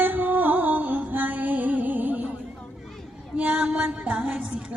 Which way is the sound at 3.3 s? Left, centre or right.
Right.